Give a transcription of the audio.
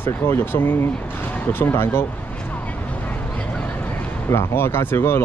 食嗰個肉鬆蛋糕。嗱，我話介紹嗰個。